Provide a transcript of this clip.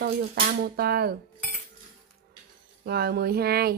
Toyota Motor. Rồi 12.